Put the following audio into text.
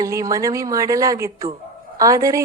ಮನವಿ ಮಾಡಲಾಗಿತ್ತು. ಆದರೆ.